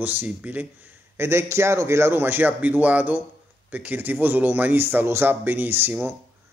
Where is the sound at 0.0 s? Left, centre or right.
Right.